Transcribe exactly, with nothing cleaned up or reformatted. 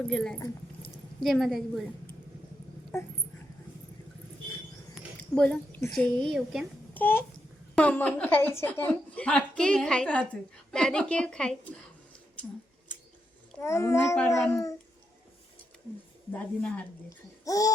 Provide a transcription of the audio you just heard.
પગે લાગે. જય માતાજી બોલો, બોલો જય. એવું કેમ મમ ખાય છે? કેમ કેવી ખાય દાદી, કેવી ખાય? આવું નહીં પાડવાનું, દાદીના હાથ દેખાય.